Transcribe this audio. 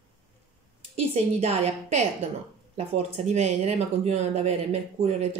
I segni d'aria perdono la forza di Venere, ma continuano ad avere Mercurio.